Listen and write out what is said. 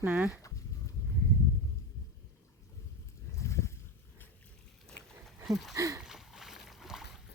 นะ